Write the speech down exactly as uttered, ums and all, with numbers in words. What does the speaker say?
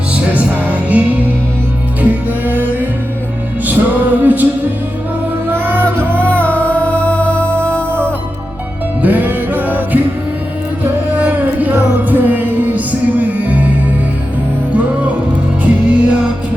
세상이 그대를 속일지 몰라도 내가 그대 곁에 있음을 꼭 기억해.